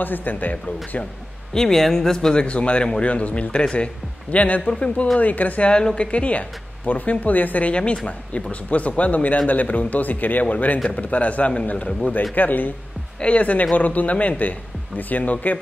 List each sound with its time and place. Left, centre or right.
0.0 s speech: left
1.5 s speech: centre
2.3 s speech: left
4.6 s a woman's voice: left
5.2 s speech: left
5.7 s a woman's voice: left
6.9 s speech: left
7.7 s a woman's voice: left
13.2 s speech: left